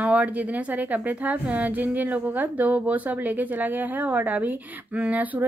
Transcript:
और जितने सारे कपड़े था जिन जिन लोगों का, तो वो सब लेके चला गया है। और अभी सूरज।